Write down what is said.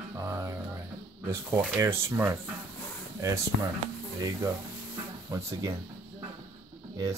Alright. It's called Air Smurf. Air Smurf. There you go. Once again. Air